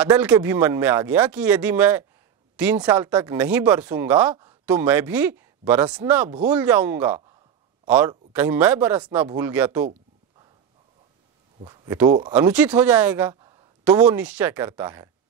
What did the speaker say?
बादल के भी मन में आ गया कि यदि मैं 3 साल तक नहीं बरसूंगा तो मैं भी बरसना भूल जाऊंगा, और कहीं मैं बरसना भूल गया तो ये तो अनुचित हो जाएगा। तो वो निश्चय करता है।